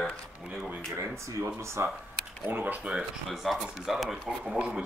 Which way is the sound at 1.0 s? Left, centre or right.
Right.